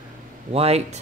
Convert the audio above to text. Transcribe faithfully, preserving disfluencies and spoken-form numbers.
White.